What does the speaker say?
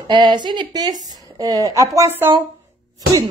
C'est une épice à poisson, fruits de